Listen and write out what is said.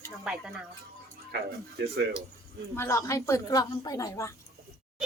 น้องใบก็หนาว ใครวะเจเซอร์วะ มาหลอกให้เปิดกล้องมันไปไหนวะ